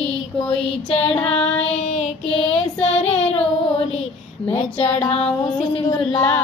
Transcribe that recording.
कोई चढ़ाए केसर रोली, मैं चढ़ाऊं सिंदूर।